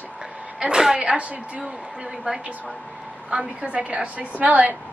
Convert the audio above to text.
And so I actually do really like this one, because I can actually smell it.